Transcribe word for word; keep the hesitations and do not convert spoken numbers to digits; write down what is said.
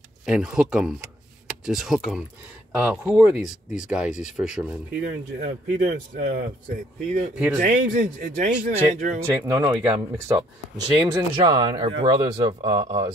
And hook 'em. Just hook 'em. Uh, who were these, these guys, these fishermen? Peter and uh, Peter and uh, say Peter, Peter James and uh, James and J- Andrew. James, no, no, you got mixed up. James and John are Yeah. brothers of uh, uh,